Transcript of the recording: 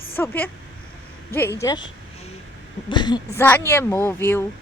Sobie? Gdzie idziesz? Za nie mówił.